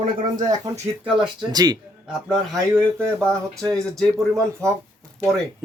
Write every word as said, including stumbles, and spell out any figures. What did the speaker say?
মনে করেন যে এখন শীতকাল আসছে, জি, আপনার হাইওয়েতে বা হচ্ছে এই যে যে পরিমাণ ফগ পড়ে।